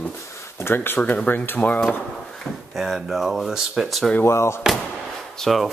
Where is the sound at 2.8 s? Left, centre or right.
Centre.